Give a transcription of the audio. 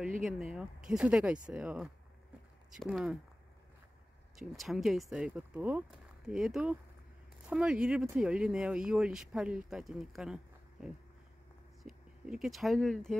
열리겠네요. 개수대가 있어요. 지금은 지금 잠겨 있어요. 이것도. 얘도 3월 1일부터 열리네요. 2월 28일까지니까는. 이렇게 잘 되어.